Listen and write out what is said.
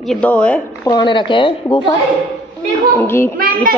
ये दो है पुराने रखे हैं गुफर, इनकी।